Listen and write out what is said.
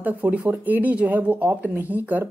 तक 44AD जो है वो ऑप्ट नहीं कर।